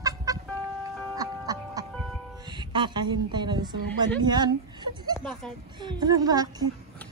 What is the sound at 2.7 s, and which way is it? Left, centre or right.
A woman's voice, centre.